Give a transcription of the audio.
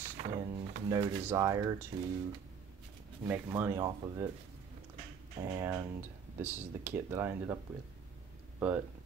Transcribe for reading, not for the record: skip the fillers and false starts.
In no desire to make money off of it, and this is the kit that I ended up with. But